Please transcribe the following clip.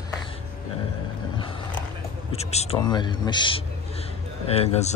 3 piston verilmiş. El gazı.